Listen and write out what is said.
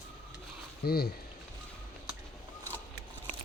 Yeah.